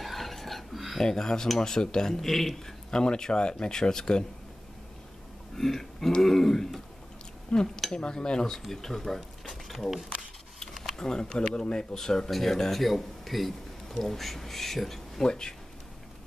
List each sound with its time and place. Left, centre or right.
0.0 s a sound: centre
1.0 s speech: centre
5.6 s speech: centre
8.6 s speech: centre
11.0 s speech: centre
12.3 s speech: centre
15.2 s speech: centre